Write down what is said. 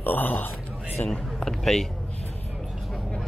Oh, I'd pee.